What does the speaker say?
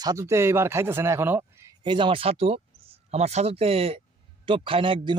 ছাতুতে এবার খাইতেছে না এখনো। এই যে আমার ছাতু, আমার ছাতুতে টোপ খায় না একদিন।